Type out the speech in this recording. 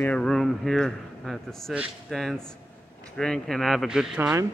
A room here to sit, dance, drink, and have a good time.